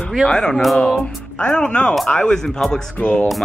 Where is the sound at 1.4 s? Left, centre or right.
Left.